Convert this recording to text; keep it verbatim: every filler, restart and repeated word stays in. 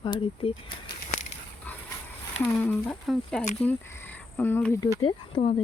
বাড়িতে। একদিন অন্য ভিডিওতে তোমাদের।